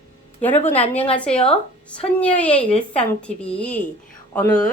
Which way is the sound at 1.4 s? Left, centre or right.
Centre.